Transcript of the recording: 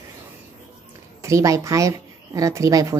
3/5 र 3/4।